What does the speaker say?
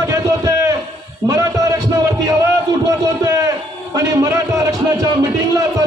घेत होते, मराठा आरक्षणावरती आवाज उठवत होते आणि मराठा आरक्षणाच्या मिटिंगला.